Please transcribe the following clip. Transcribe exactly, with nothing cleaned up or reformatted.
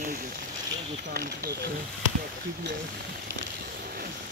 All the times that uh, that video.